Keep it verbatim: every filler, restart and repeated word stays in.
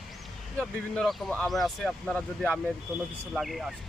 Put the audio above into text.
বিভিন্ন রকম আম আছে, আপনারা যদি আমের কোনো কিছু লাগে আসতে।